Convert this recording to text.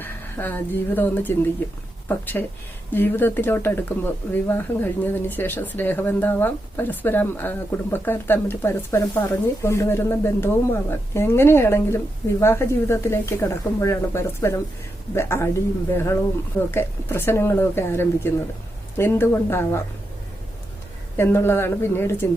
ജീവിതമെന്ന് ചിന്തിക്കും. പക്ഷേ ജീവിതത്തിലോട്ടടുക്കുമ്പോൾ വിവാഹം കഴിഞ്ഞതിന് ശേഷം സ്നേഹബന്ധമാവാം, പരസ്പരം കുടുംബക്കാർ തമ്മിൽ പരസ്പരം പറഞ്ഞ് കൊണ്ടുവരുന്ന ബന്ധവുമാവാം. എങ്ങനെയാണെങ്കിലും വിവാഹ ജീവിതത്തിലേക്ക് കടക്കുമ്പോഴാണ് പരസ്പരം അടിയും ബഹളവും ഒക്കെ പ്രശ്നങ്ങളും ഒക്കെ ആരംഭിക്കുന്നത്. എന്തുകൊണ്ടാവാം എന്നുള്ളതാണ് പിന്നീട്.